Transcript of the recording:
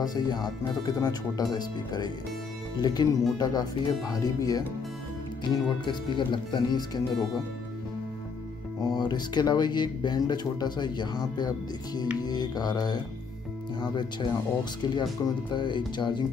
से ये हाथ में तो कितना छोटा सा स्पीकर है ये, लेकिन मोटा काफ़ी है, भारी भी है। 3 वाट का स्पीकर लगता नहीं इसके अंदर होगा। और इसके अलावा ये एक बैंड है छोटा सा, यहाँ पे आप देखिए ये एक आ रहा है यहाँ पे। अच्छा, यहाँ ऑक्स के लिए आपको मिलता है, एक चार्जिंग।